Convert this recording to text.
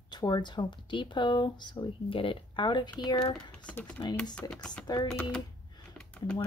towards Home Depot so we can get it out of here. 696.30 and